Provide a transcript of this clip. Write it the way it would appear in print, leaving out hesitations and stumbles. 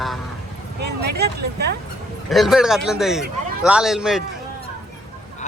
Helmet घातलं का? Helmet घातलं ताई, लाल हेल्मेट.